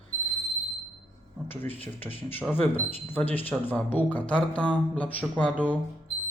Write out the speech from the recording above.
Oczywiście wcześniej trzeba wybrać. 22 bułka tarta dla przykładu.